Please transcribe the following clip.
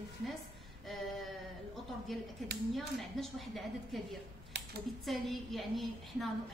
مكناس الاطر ديال الأكاديمية ما عندناش واحد العدد كبير، وبالتالي يعني حنا.